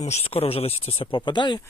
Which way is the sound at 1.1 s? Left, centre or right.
Left.